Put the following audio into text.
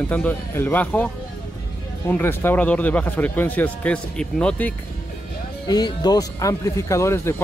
El bajo, un restaurador de bajas frecuencias que es Hypnotic y dos amplificadores de